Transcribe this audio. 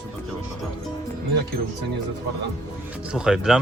No jak kierownica nie jest za twarda? Słuchaj, dla